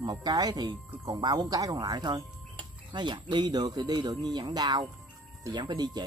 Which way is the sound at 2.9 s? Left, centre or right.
Right.